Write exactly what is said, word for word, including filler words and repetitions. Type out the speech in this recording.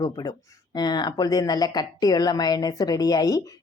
രൂപപ്പെടും. അപ്പോൾ ഇത് നല്ല കട്ടിയുള്ള മയണൈസ് റെഡിയായി.